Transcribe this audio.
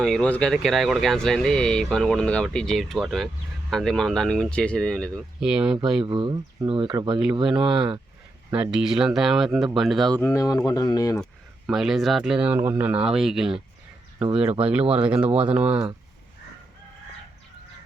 ఈ రోజుకైతే కిరాయి కూడా క్యాన్సిల్ అయింది. ఈ పని కూడా ఉంది కాబట్టి చేయించుకోవటమే అంతే, మనం దాని గురించి చేసేది ఏం లేదు. ఏమి పైపు నువ్వు ఇక్కడ పగిలిపోయినావా? నా డీజిల్ అంతా ఏమవుతుంది, బండి తాగుతుందేమో అనుకుంటున్నాను నేను, మైలేజ్ రావట్లేదేమో అనుకుంటున్నాను నా వెహికల్ని. నువ్వు ఇక్కడ పగిలి వరద కింద పోతున్నావా?